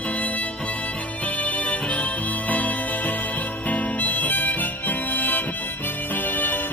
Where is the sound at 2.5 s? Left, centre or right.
Left.